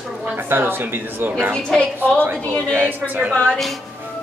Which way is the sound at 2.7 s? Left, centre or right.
Right.